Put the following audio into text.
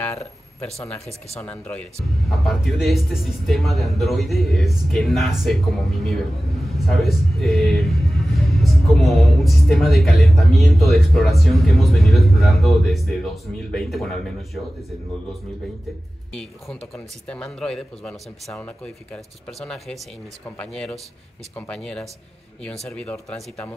Personajes que son androides. A partir de este sistema de androide es que nace como Miniver, ¿sabes? Es como un sistema de calentamiento, de exploración que hemos venido explorando desde 2020, bueno, al menos yo, desde el 2020. Y junto con el sistema androide, pues bueno, se empezaron a codificar estos personajes y mis compañeros, mis compañeras y un servidor transitamos.